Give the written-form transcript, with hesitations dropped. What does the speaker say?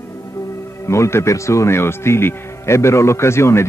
Molte persone ostili ebbero l'occasione di